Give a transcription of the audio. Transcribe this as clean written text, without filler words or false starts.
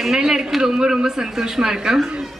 சென்னையில் இருக்கு, ரொம்ப ரொம்ப சந்தோஷமா இருக்கு.